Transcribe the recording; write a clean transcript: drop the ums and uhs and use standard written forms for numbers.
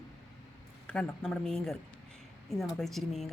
കണ്ടോ നമ്മുടെ മീൻ കറി. ഇനി നമുക്ക് ഇച്ചിരി മീൻ.